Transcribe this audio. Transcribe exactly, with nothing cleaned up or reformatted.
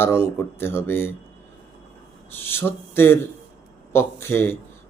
ধারণ করতে হবে, সত্যের পক্ষে।